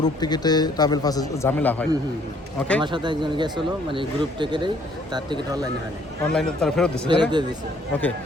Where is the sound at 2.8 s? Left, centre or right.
Centre.